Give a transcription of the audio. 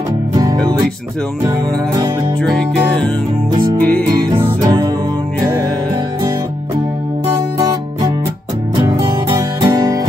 At least until noon, I'll be drinking whiskey soon, yeah.